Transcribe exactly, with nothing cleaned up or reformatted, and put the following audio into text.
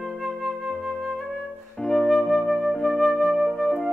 (no speech)